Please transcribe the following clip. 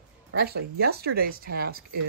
Or actually, yesterday's task